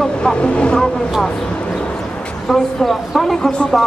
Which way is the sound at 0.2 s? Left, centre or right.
Centre.